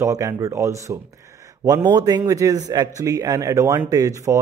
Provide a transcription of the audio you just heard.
Stock Android also. One more thing which is actually an advantage for